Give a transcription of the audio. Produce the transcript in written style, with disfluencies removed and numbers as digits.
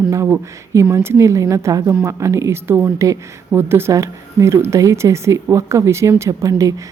ఉన్నావు, ఈ మంచినీళ్ళైనా తాగమ్మా అని ఇస్తూ ఉంటే, వద్దు సార్, మీరు దయచేసి ఒక్క విషయం చెప్పండి.